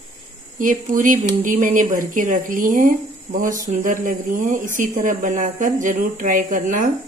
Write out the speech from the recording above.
ये पूरी भिंडी मैंने भर के रख ली है, बहुत सुंदर लग रही है। इसी तरह बनाकर जरूर ट्राई करना।